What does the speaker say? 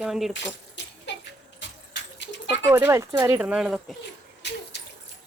വേണ്ടി എടുക്കും. ഇതൊക്കെ ഒരു വലിച്ചു വാരി ഇടണതാണ് ഇതൊക്കെ.